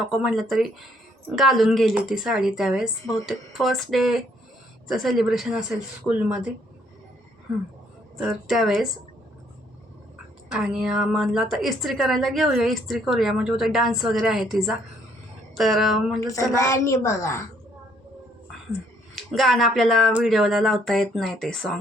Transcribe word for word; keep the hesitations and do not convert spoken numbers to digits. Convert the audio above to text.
नको म्हणलं तरी घालून गेली ती साडी त्यावेळेस. बहुतेक फर्स्ट डेचं सेलिब्रेशन असेल स्कूलमध्ये, हं. तर त्यावेळेस. आणि अं, म्हणलं आता इस्त्री करायला घेऊया, इस्त्री करूया, म्हणजे उद्या डान्स वगैरे आहे तिचा. तर अं, म्हणलं चला. सगळ्यांनी बघा. गाणं आपल्याला व्हिडिओला लावता येत नाही ते सॉन्ग.